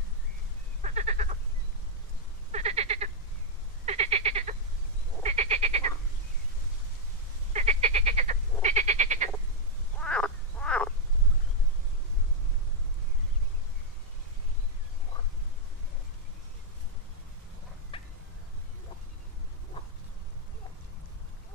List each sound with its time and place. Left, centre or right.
0.8 s sheep: centre
2.5 s frog: centre
7.5 s frog: centre
9.9 s frog: centre
17.9 s a sound: centre